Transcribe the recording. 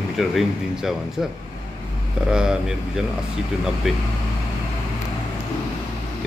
Metre range दिन्छ भन्छ, तर मेरो विचारमा 80 टु 90।